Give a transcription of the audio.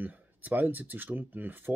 72 Stunden vor